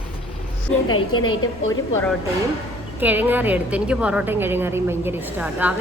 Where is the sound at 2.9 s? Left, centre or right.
Centre.